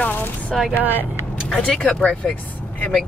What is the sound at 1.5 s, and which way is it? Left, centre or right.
Speech, left.